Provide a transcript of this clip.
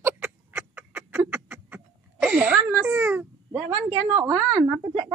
That one, Mas. That one cannot one. After that.